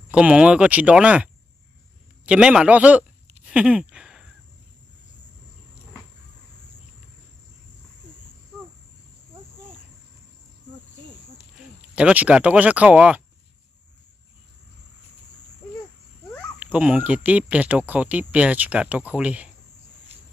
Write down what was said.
Cô mong có chỉ đó nè, chỉ mấy mà đó thứ. Để có chỉ cả tôi có sắc khâu à. Cô mong chỉ tiếp để trâu khâu tiếp để chỉ cả trâu khâu đi.